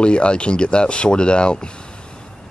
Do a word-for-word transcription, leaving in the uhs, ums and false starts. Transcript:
I can get that sorted out.